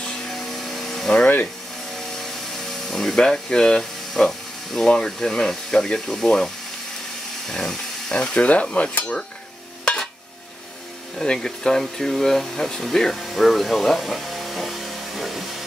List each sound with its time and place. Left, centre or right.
0.3 s vacuum cleaner: centre
2.1 s a sound: centre
4.1 s speech: centre; by 8.6 s left
8.7 s dishes: left
11.1 s speech: centre
13.2 s music: centre